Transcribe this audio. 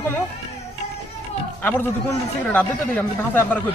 আবার যদি কোন সিগারেট হাত দিতে দিই আমি তো হাতে আবার।